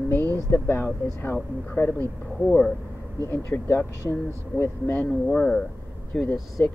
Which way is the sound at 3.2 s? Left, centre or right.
Left.